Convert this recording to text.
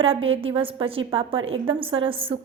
2 દિવસ પછી પાપડ એકદમ સરસ.